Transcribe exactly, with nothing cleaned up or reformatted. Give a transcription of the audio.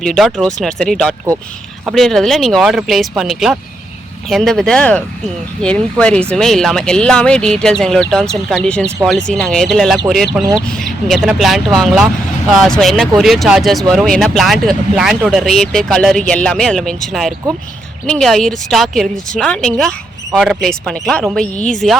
dot rose nursery dot co அப்படின்றதுல நீங்கள் order place பண்ணிக்கலாம். எந்த வித என்கொயரிஸுமே இல்லாமல் எல்லாமே டீட்டெயில்ஸ், எங்களோட terms and conditions, policy, நாங்கள் எதுலெல்லாம் கொரியர் பண்ணுவோம், நீங்கள் எத்தனை பிளான்ட் வாங்கலாம், ஸோ என்ன கொரியர் சார்ஜஸ் வரும், என்ன பிளான்ட் பிளான்ட்டோட ரேட்டு, கலரு எல்லாமே அதில் மென்ஷன் ஆயிருக்கும். நீங்கள் இரு ஸ்டாக் இருந்துச்சுன்னா நீங்கள் ஆர்டர் ப்ளேஸ் பண்ணிக்கலாம். ரொம்ப ஈஸியாக.